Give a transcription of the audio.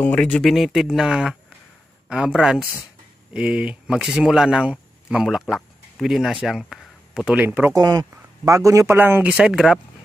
Yung rejuvenated na branch, eh, magsisimula ng mamulaklak. Pwede na siyang putulin. Pero kung bago nyo palang side graft,